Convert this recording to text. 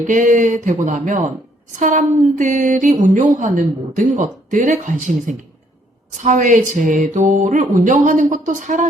알게 되고 나면 사람들이 운용하는 모든 것들에 관심이 생깁니다. 사회 제도를 운영하는 것도 사람.